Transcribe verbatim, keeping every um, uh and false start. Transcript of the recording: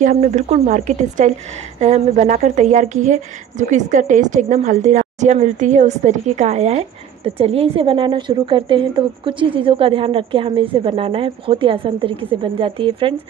हमने बिल्कुल market style में बनाकर तैयार की है, जो कि इसका टेस्ट एकदम हल्दीराम भुजिया मिलती है उस तरीके का आया है। तो चलिए इसे बनाना शुरू करते हैं। तो कुछ ही चीज़ों का ध्यान रख के हमें इसे बनाना है, बहुत ही आसान तरीके से बन जाती है फ्रेंड्स।